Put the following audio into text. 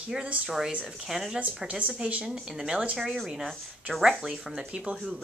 Hear the stories of Canada's participation in the military arena directly from the people who